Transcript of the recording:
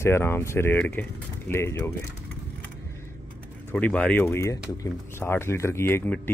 से आराम से रेड़ के ले जाओगे। थोड़ी भारी हो गई है क्योंकि 60 लीटर की एक मिट्टी।